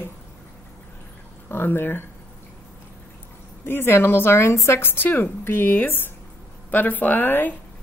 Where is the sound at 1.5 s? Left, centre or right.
Left.